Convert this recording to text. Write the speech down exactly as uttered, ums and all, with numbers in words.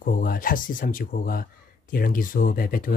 고가 라시 삼지 고가 디랑기 조 베.